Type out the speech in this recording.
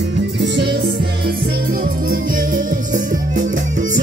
Przez ten za roku wiesz.